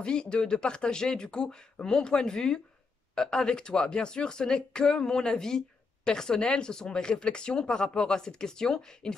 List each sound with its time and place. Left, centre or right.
0.0 s speech: left